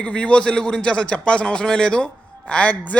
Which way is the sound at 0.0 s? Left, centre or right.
Centre.